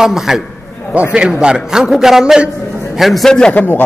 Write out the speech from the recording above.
Maxay? Waa ficil mudaaric. Maxaan ku garannay? Hamsadiyaa ka muuqata.